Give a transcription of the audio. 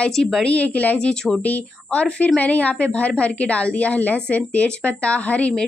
इलायची बड़ी, एक इलायची छोटी। और फिर मैंने यहाँ पे भर भर के डाल दिया है लहसुन, तेज़पत्ता, हरी मिर्च।